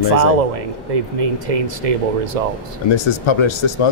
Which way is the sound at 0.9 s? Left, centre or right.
Right.